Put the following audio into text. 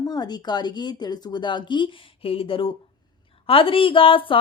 ಅಧಿಕಾರಿಗೆ ತಿಳಿಸುವುದಾಗಿ ಹೇಳಿದರು. ಆದರೆ ಈಗ.